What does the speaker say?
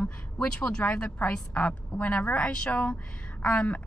which will drive the price up. Whenever I show